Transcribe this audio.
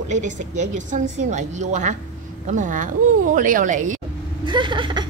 你哋食嘢越新鮮為要啊嚇。咁啊，哦，你又嚟。